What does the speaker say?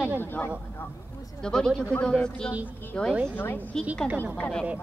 りもの。上り曲道付き、よえし、筆下の誉れ。